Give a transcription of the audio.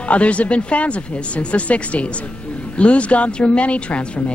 Others have been fans of his since the 60s. Lou's gone through many transformations.